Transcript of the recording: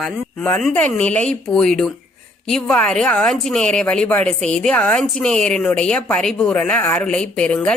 மந்த நிலை போயிடும். இவ்வாறு ஆஞ்சநேயரை வழிபாடு செய்து ஆஞ்சநேயரினுடைய பரிபூரண அருளை பெறுங்கள்.